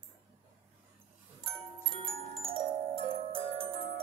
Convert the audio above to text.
(no speech)